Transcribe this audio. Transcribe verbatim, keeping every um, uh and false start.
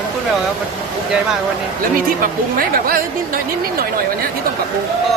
พูดไม่ออกครับมันภูมิใจมากวันนี้ แล้วมีที่ปรับปรุงไหมแบบว่าเออนิดหน่อยนิดนิดหน่อยหน่อยวันเนี้ยที่ต้องปรับปรุง ก็